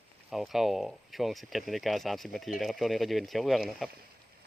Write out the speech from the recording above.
เอาเข้าช่วง 17นาฬิกา30นาทีนะครับ ช่วงนี้ก็ยืนเขียวเอื้องนะครับ